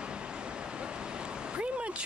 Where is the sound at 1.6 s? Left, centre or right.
Right.